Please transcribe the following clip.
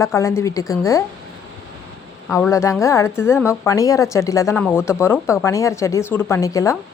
கலந்து விட்டுக்குங்க. அவ்வளோதாங்க. அடுத்தது நம்ம பணியார சட்டியில் தான் நம்ம ஊற்ற போகிறோம். இப்போ பணியார சட்டியை சூடு பண்ணிக்கலாம்.